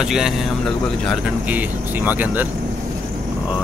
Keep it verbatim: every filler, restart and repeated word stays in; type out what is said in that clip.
पहुँच गए हैं हम लगभग झारखंड की सीमा के अंदर। और।